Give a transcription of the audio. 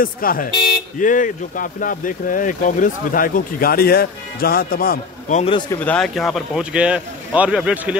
का है। ये जो काफिला आप देख रहे हैं कांग्रेस विधायकों की गाड़ी है, जहां तमाम कांग्रेस के विधायक यहां पर पहुंच गए हैं। और भी अपडेट्स के लिए।